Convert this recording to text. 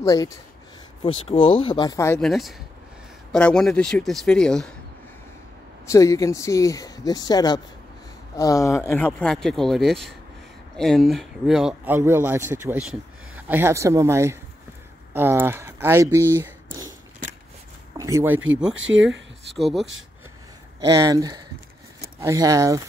Late for school, about 5 minutes, but I wanted to shoot this video so you can see this setup and how practical it is in a real life situation. I have some of my IB PYP books here, school books, and I have